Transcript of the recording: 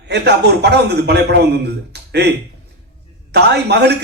அப்போ ஒரு படம் வந்தது, பழைய படம் வந்திருந்தது. ஏய், தாய் மகளுக்கு.